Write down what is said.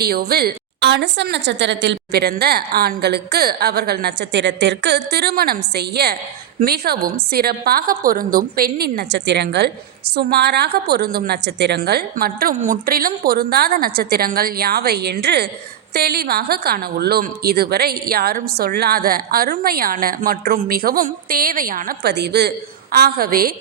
வீடியோவில் அனுசம் நட்சத்திரத்தில் பிறந்த ஆண்களுக்கு அவர்கள் நட்சத்திரத்திற்கு திருமணம் செய்ய மிகவும் சிறப்பாக பொருந்தும் பெண்ணின் நட்சத்திரங்கள், சுமாராக பொருந்தும் நட்சத்திரங்கள் மற்றும் முற்றிலும் பொருந்தாத நட்சத்திரங்கள் யாவை என்று தெளிவாக காண உள்ளோம். இதுவரை யாரும் சொல்லாத அருமையான மற்றும் மிகவும் தேவையான பதிவு. ஆகவே.